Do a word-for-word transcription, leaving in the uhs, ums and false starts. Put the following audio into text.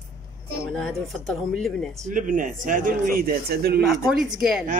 وأنا هادو نفضلهم للبنات. البنات هادو الوليدات، هادو الوليدات. معقول يتقال.